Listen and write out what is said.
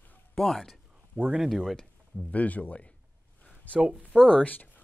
But we're going to do it visually. So first,